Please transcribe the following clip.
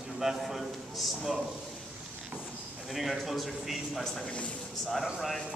Your left foot slow. And then you're going to close your feet by stepping your feet to the side on right.